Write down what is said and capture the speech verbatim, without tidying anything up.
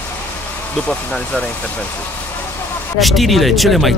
După finalizarea intervenției. Știrile cele mai